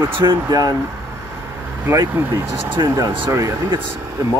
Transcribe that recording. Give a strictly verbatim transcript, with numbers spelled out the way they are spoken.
Turned down blatantly, just turned down. Sorry, I think it's a